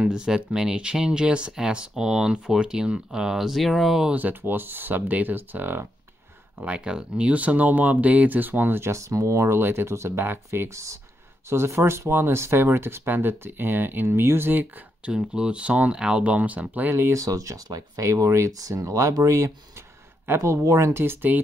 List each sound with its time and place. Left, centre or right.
0.0 s speech: centre
4.1 s speech: right
6.6 s speech: centre; by 14.7 s right
15.0 s speech: centre
16.9 s speech: right
17.2 s speech: right
17.6 s speech: right
18.0 s speech: right
20.6 s speech: right
21.0 s speech: right